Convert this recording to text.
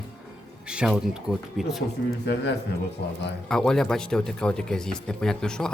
Ще одну таку от піцу. Хоч в інтернет не викладає. А Оля, бачите, отаке з'їсть, непонятно що.